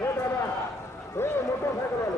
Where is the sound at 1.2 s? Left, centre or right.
Left.